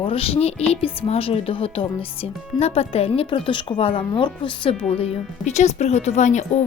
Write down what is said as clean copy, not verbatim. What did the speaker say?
Борошні і підсмажую до готовності. На пательні протушкувала моркву з цибулею. Під час приготування